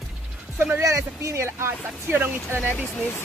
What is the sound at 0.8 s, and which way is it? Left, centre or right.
Speech, right.